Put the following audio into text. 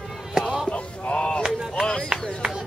Oh, close.